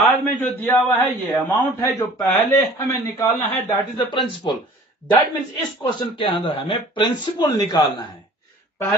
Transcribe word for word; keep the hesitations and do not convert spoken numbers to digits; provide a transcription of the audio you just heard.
बाद में जो दिया हुआ है ये अमाउंट है जो पहले हमें निकालना है, that is the principal. That means इस क्वेश्चन के अंदर हमें प्रिंसिपल निकालना है। पहले।